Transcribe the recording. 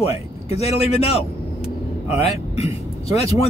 Because they don't even know. All right? So that's one.